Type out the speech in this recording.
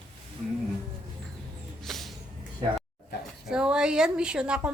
Siya. So, ayan, mission ako.